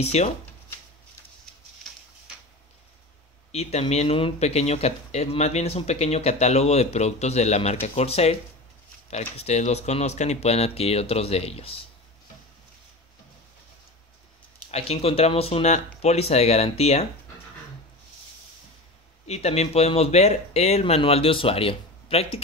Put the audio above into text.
Y también un pequeño, más bien es un pequeño catálogo de productos de la marca Corsair para que ustedes los conozcan y puedan adquirir otros de ellos. Aquí encontramos una póliza de garantía y también podemos ver el manual de usuario.